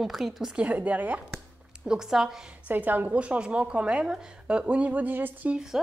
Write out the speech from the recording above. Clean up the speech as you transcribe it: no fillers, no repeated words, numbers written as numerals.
Compris tout ce qu'il y avait derrière. Donc ça a été un gros changement quand même. Au niveau digestif, ça